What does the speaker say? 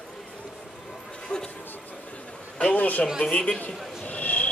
Глушим двигатель.